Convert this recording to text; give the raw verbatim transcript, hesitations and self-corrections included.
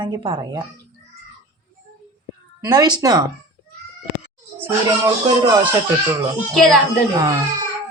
പറയാ. എന്നാ വിഷ്ണു, സൂര്യമോൾക്കൊരു ദോശ ഇട്ടിട്ടുള്ളൂ. ആ.